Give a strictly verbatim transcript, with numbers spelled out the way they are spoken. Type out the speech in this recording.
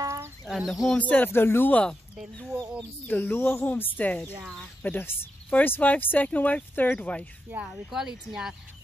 And the homestead of the Lua. The Luo homestead. The Lua homestead. Yeah. But the first wife, second wife, third wife. Yeah, we call it Nya.